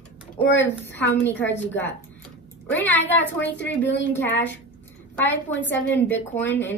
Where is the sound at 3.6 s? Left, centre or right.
Left.